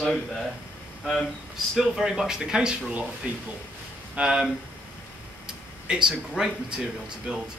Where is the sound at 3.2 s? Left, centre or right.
Right.